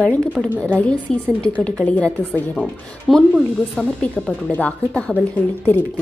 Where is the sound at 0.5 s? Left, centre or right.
Centre.